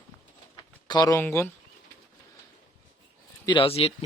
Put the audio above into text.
Karong'un biraz 70.